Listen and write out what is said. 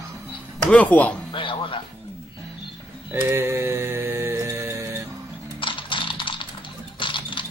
Muy bien jugado. Venga, buena.